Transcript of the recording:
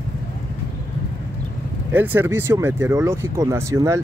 El Servicio Meteorológico Nacional